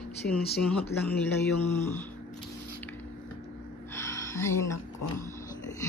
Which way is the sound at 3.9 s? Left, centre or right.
Centre.